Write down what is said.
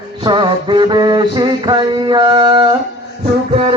সব দিবে শিখাইয়া সুখের।